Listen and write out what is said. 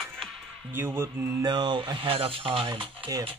You would know ahead of time if